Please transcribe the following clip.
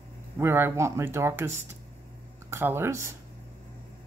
where I want my darkest colors.